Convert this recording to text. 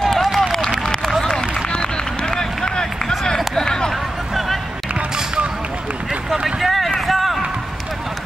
Jedź Tomek, jedź sam!